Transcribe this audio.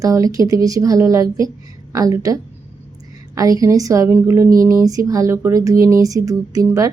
তাহলে খেতে বেশি ভালো লাগবে আলুটা। আর এখানে সয়াবিনগুলো নিয়ে নিয়েছি, ভালো করে ধুয়ে নিয়েছি 2-3 বার।